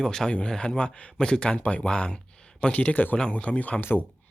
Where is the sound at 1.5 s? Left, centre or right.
Left.